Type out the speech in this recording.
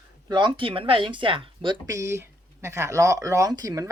ลองถิ่มมันไว้จั่งซี้เบิดปีนะคะ ลองถิ่มมัน